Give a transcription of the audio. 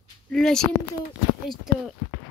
Lo siento, esto.